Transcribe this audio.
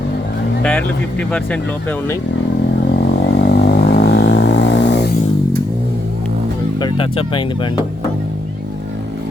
టైర్లు 50% లోపే ఉన్నాయి. ఇక్కడ టచ్ అప్ అయింది బండి.